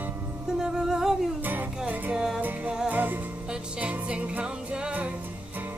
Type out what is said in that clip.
To never love you like I can. A chance encounter.